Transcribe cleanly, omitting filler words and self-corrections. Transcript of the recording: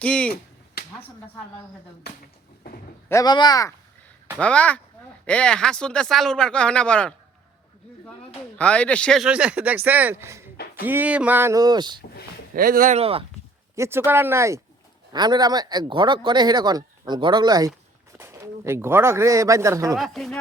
কি? এ বাবা, বাবা, এ হাসুনতে চাল উঠবার কয় না বড়। হ্যাঁ, এটা শেষ হয়েছে, দেখছেন কি মানুষ। এই যে ধরেন বাবা, কিচ্ছু করার নাই। আপনার আমার ঘড়ক করে হেটা কন, আমি ঘড়ক লই আহি। এই ঘড়ক রে বাইন্দার।